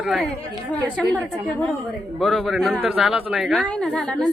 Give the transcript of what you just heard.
नाही. 100% बरोबर आहे. बरोबर आहे. नंतर झालाच नाही का? नाही ना झाला.